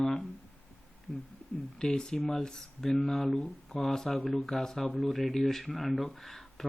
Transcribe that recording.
Decimals, భిన్నాలు, కాసాగులు, గాసాబులు, radiation and.